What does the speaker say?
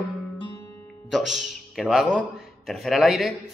2, que lo hago tercera al aire,